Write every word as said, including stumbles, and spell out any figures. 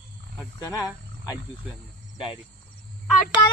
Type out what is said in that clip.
અડતા ના, આલી દઉં છું એમને ડાયરેક્ટ. અડતા.